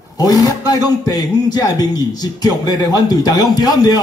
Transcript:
予𪜶了解讲地方遮的民意是强烈的反对，大家讲对毋对？